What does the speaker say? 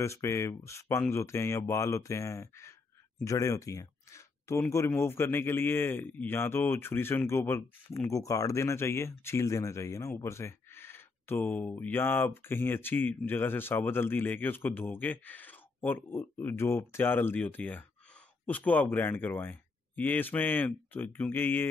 पे स्पंज होते हैं या बाल होते हैं, जड़ें होती हैं, तो उनको रिमूव करने के लिए या तो छुरी से उनके ऊपर उनको काट देना चाहिए, छील देना चाहिए ना ऊपर से, तो या आप कहीं अच्छी जगह से साबुत हल्दी लेके उसको धो के और जो तैयार हल्दी होती है उसको आप ग्राइंड करवाएं। ये इसमें तो क्योंकि ये।